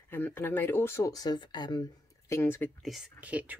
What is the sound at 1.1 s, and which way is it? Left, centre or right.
Speech, left.